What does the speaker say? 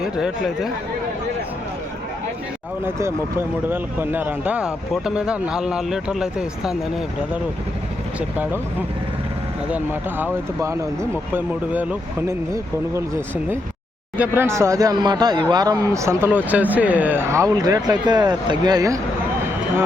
రేట్లు అయితే ఆవునైతే 33,000 కొన్నారంట. పూట మీద 4-4 లీటర్లు అయితే ఇస్తుందని బ్రదరు చెప్పాడు. అదే అనమాట. ఆవు అయితే బాగానే ఉంది. 33,000 కొనింది, కొనుగోలు చేసింది. ఓకే ఫ్రెండ్స్, అదే అనమాట. ఈ వారం సంతలో వచ్చేసి ఆవుల రేట్లు అయితే తగ్గాయి.